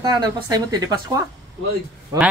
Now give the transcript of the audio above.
Ta, nalpas tayo met ti Paskua. Uy.